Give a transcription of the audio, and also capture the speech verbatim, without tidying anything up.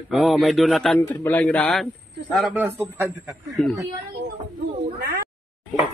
Oh, may donatan sa balay nga daan. Ara ba lang tupad.